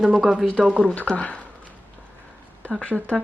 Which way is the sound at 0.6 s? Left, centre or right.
Right.